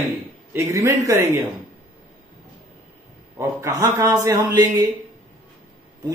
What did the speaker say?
Agreement करेंगे हम, और कहां कहां से हम लेंगे।